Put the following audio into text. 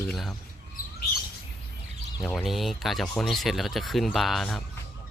นแล้วครับ เดี๋ยววันนี้กาจะพ่นให้เสร็จแล้วก็จะขึ้นบาร์นะครับ